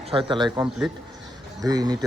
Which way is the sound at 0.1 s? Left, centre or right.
Right.